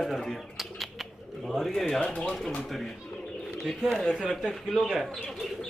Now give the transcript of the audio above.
कर दिया। भारी है यार बहुत कबूतर ये, ठीक है, ऐसे लगता है किलो का है।